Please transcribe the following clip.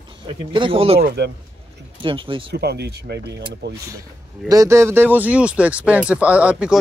I can give you more of them. James, please. £2 each, maybe on the Polish eBay. They was used to expensive because.